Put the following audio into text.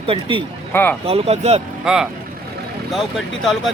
कंटी, तालुका जत. गाव कंटी, तालुका.